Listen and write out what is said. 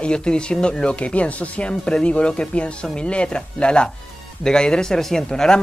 Y yo estoy diciendo lo que pienso, siempre digo lo que pienso en mis letras, la la. De Calle 13 Residente, una gran